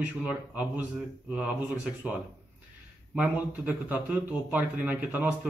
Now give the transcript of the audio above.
Și unor abuzuri sexuale. Mai mult decât atât, o parte din ancheta noastră.